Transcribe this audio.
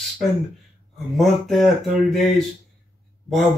Spend a month there, 30 days. Why